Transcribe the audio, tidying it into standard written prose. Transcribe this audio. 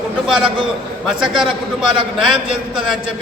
కుటుంబాలకు, మత్స్యకార కుటుంబాలకు న్యాయం జరుగుతుందని చెప్పి.